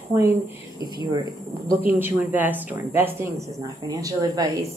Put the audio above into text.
Coin. If you're looking to invest or investing, this is not financial advice.